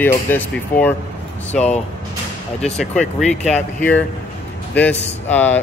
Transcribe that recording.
Of this before, so just a quick recap here. This